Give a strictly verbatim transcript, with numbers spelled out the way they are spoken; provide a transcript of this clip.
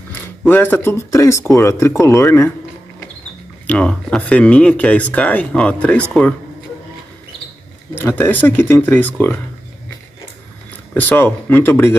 O resto é tudo três cores, ó, tricolor, né? Ó, a fêmea, que é a Sky, ó, três cores. Até esse aqui tem três cores. Pessoal, muito obrigado.